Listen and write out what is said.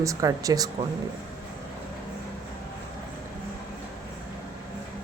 Cut చేసుకోండి.